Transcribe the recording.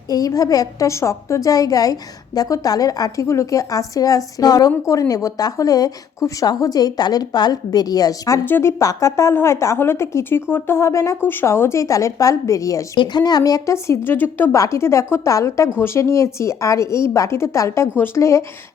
এইভাবে একটা শক্ত জায়গায় দেখো তালের আঠিগুলোকে আস্তে আস্তে নরম করে নেব, তাহলে খুব সহজেই তালের পাল্প বেরিয়ে আসবে। আর যদি পাকা তাল হয় তাহলে তো কিছুই করতে হবে না, খুব সহজেই তালের পাল্প বেরিয়ে আসবে। এখানে আমি একটা ছিদ্রযুক্ত বাটিতে দেখো তালটা ঘষে নিয়েছি, আর এই বাটিতে তালটা ঘষলে